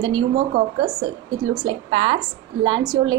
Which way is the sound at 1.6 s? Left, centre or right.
Right.